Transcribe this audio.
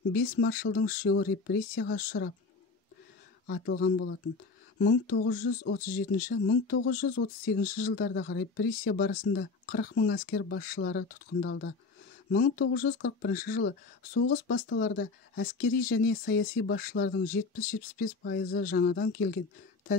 Бес маршалдың үшеуі репрессияға ұшырап, атылған болатын. 1937-1938 жылдардағы репрессия барысында 40 мың әскер басшылары тұтқындалды. 1941 жылы соғыс басталарда әскери және саяси басшылардың 70-75% жаңадан келген.